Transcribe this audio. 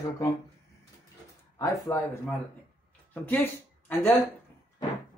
Will come. I fly with my some cheese, and then.